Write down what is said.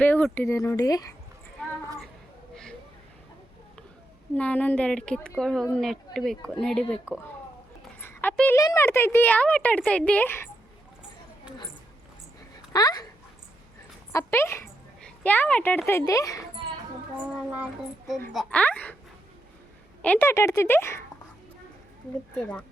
ಬೇವು ಹುಟ್ಟಿದೆ ನೋಡಿ. ನಾನೊಂದೆರಡು ಕಿತ್ಕೊಂಡು ಹೋಗಿ ನೆಟ್ಟಬೇಕು, ನಡಿಬೇಕು. ಅಪ್ಪ, ಇಲ್ಲೇನು ಮಾಡ್ತಾ ಇದ್ದಿ? ಯಾವ ಆಟ ಆಡ್ತಾ ಇದ್ದಿ? ಹಾಂ ಅಪ್ಪಿ, ಯಾವ ಆಟ ಆಡ್ತಾ ಇದ್ದಿ? ಆ, ಎಂತ ಆಟ ಆಡ್ತಿದ್ದಿ? ಗೊತ್ತಿಲ್ಲ.